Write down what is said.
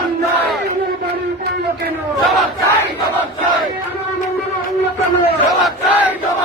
আমার বাড়ি পড়লো কেন? আমার মন্দিরে হামলা কেন?